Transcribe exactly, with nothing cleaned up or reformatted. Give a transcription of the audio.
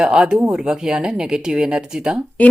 அதுவும் ஒரு வகையான நெகட்டிவ் எனர்ஜி தான்.